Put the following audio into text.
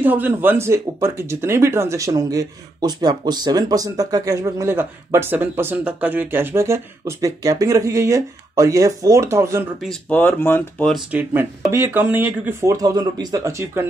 3001 से ऊपर के जितने भी ट्रांजैक्शन होंगे उस पर आपको 7% तक का कैशबैक मिलेगा। बट 7% तक का जो ये कैशबैक है उस पर कैपिंग रखी गई है और यह है 4000 rupees per month per statement. अभी ये कम नहीं है क्योंकि 4000 रुपीज तक अचीव करने।